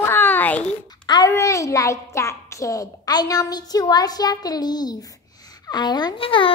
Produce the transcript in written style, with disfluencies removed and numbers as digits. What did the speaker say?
Why? I really like that kid. I know, me too. Why she have to leave? I don't know.